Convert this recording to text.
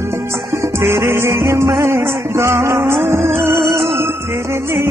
तेरे लिए मैं गाऊं, तेरे लिए।